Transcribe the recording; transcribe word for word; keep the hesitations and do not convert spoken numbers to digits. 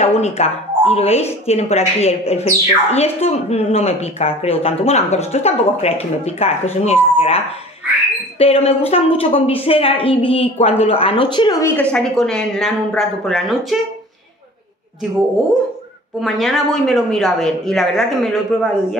La única. Y lo veis, tienen por aquí el, el felito. Y esto no me pica, creo tanto. Bueno, aunque vosotros tampoco os creáis que me pica, que soy muy exagerada. Pero me gustan mucho con visera y vi cuando lo, anoche lo vi que salí con el nano un rato por la noche, digo, oh, pues mañana voy y me lo miro a ver. Y la verdad que me lo he probado ya.